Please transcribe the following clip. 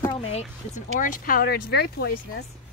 Chromate. It's an orange powder. It's very poisonous.